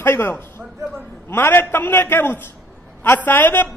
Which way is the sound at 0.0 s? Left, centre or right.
Left.